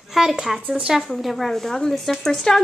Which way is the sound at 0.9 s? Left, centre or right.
Centre.